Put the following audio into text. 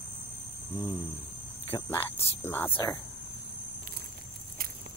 Good much, mother.